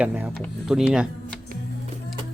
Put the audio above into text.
กันนะครับผมตัวนี้นะ